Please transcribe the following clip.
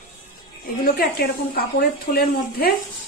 এগুলোকে একটা এরকম কাপড়ের থলের মধ্যে